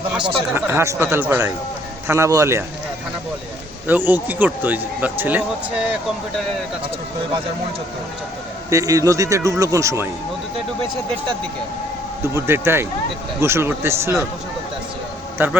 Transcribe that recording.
হাসপাতাল পাড়ায়, থানা বোয়ালিয়া। হ্যাঁ, থানা বোয়ালিয়া। ও কি করতো ওই ছেলে? ও হচ্ছে কম্পিউটারের কাজ করতো। বাজার মণিচত্বর। এই নদীতে ডুবলো কোন সময়? নদীতে ডুবেছে 1:30টার দিকে। দুপুর 1:30টায়? 1:30টায়। গোসল করতে এসেছিল? গোসল করতে আসছিল। তারপর।